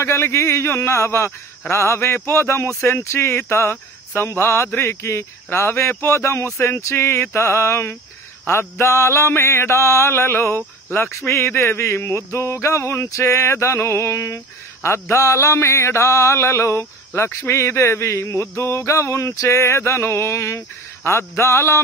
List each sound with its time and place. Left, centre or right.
0.0 s mantra: left
3.7 s speech: left
4.7 s mantra: left